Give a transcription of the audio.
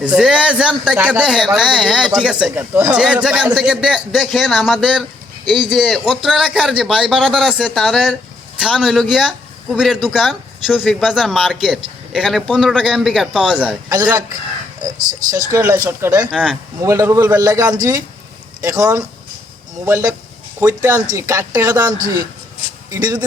যে যেখান থেকে দেখেন, হ্যাঁ হ্যাঁ ঠিক আছে, যে যেখান থেকে দেখেন আমাদের এই যে অত্র এলাকার যে ভাই বারাদার আছে তাদের স্থান হইল গিয়া কুবিরের দোকান, শফিক বাজার মার্কেট। এখানে 15 টাকা এমবি কার্ড পাওয়া যায়। আচ্ছা যাক, শেষ করে লাই শর্টকাটে। হ্যাঁ। মোবাইলটা রুবেল বেল লাগে আনছি, এখন মোবাইলটা খইতে আনছি, কাঠ টাকাতে আনছি, এটা যদি।